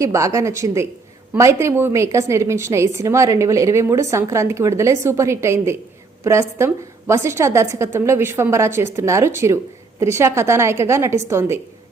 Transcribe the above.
బాగా నచ్చింది. మైత్రి movie makers నిర్మించిన ఈ సినిమా 2023 సంక్రాంతికి విడుదలై సూపర్ హిట్ అయింది. ప్రస్తుతం వశిష్ఠ దర్శకత్వంలో విశ్వంబర చేస్తున్నారు చిరు. త్రిష కథానాయికగా నటిస్తోంది.